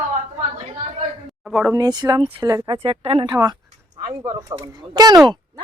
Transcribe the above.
বরফ নিয়েছিলাম ছেলের কাছে একটা, না ঠামা। আমি বরফ খাবো না। কেন?